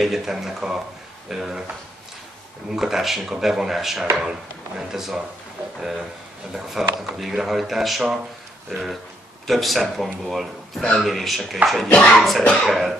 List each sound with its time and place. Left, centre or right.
0.0 s speech: centre
2.7 s speech: centre
6.5 s speech: centre
11.9 s speech: left
12.2 s speech: centre